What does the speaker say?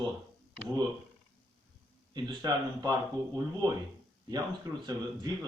В індустріальному парку у Львові, я вам скажу, це дві.